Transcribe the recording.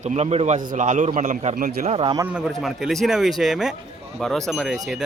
తుమ్లంబీడు వాసస్సులు, ఆలూరు మండలం, కర్నూలు జిల్లా. రామన్న గురించి మనకు తెలిసిన విషయమే. భరోసా మరి.